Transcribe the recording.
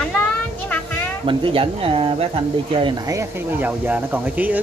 Mạnh lên, chị mập mà. Mình cứ dẫn bé Thanh đi chơi hồi nãy, khi bây giờ nó còn cái ký ức.